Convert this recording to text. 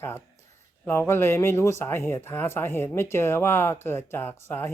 าศ เราก็เลยไม่รู้สาเหตุหาสาเหตุไม่เจอว่าเกิดจากสาเห